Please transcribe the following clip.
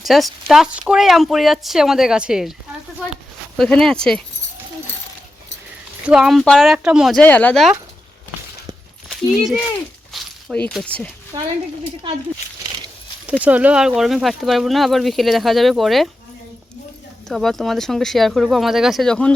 Just touch করেই আম পড়ে যাচ্ছে আমাদের গাছের, ওইখানে আছে। তো আম পাড়ার একটা মজাই আলাদা। ওই করছে। তো চলো, আর গরমে পারতে পারবো না, আবার বিকেলে দেখা যাবে পরে। তো আবার তোমাদের সঙ্গে শেয়ার করবো আমাদের কাছে যখন।